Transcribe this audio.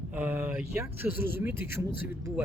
Як це зрозуміти, чому це відбувається?